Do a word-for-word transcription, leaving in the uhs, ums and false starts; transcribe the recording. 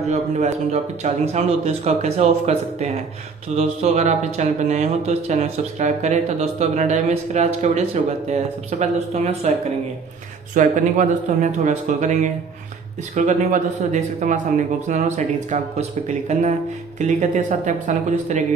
जो अपने डिवाइस में जो आपकी चार्जिंग साउंड होती है उसको आप कैसे ऑफ कर सकते हैं। तो दोस्तों अगर आप इस चैनल पर नए हो तो इस चैनल को सब्सक्राइब करें। तो दोस्तों बिना टाइम वेस्ट करे आज का वीडियो शुरू करते हैं। सबसे पहले दोस्तों हम स्वाइप करेंगे। स्वाइप करने के बाद दोस्तों हम थोड़ा स्क्रॉल करेंगे। स्क्रॉल करने के बाद दोस्तों देख सकते हैं हमारे सामने ऑप्शन है सेटिंग्स का, आपको उस पर क्लिक करना है। क्लिक करते हैं साथ आपके सामने कुछ इस तरह की।